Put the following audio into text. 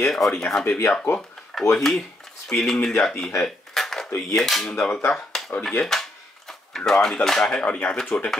और यहाँ पे भी आपको वही फीलिंग मिल जाती है। तो ये यूं दबलता और ये ड्रॉ निकलता है और यहाँ पे छोटे।